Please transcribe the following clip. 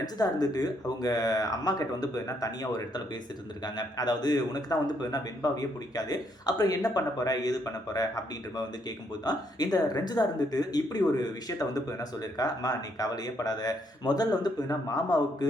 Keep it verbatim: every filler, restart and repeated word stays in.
ரஞ்சிதா இருந்துட்டு அவங்க அம்மா கிட்ட வந்து பார்த்தீங்கன்னா தனியாக ஒரு இடத்துல பேசிட்டு இருந்திருக்காங்க. அதாவது உனக்கு தான் வந்து பார்த்தீங்கன்னா வெண்பாவையே பிடிக்காது, அப்புறம் என்ன பண்ண போற, ஏது பண்ண போற அப்படின்ற மாதிரி வந்து கேட்கும்போது தான் இந்த ரஞ்சிதா இருந்துட்டு இப்படி ஒரு விஷயத்த வந்து பார்த்தீங்கன்னா சொல்லியிருக்கா. அம்மா நீ கவலையே படாத, முதல்ல வந்து பார்த்தீங்கன்னா மாமாவுக்கு.